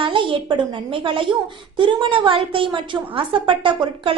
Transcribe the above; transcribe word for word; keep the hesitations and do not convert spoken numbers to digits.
ஏற்படும் நன்மைகளையும் திருமண வாழ்க்கை மற்றும் ஆசைப்பட்ட பொருட்களை.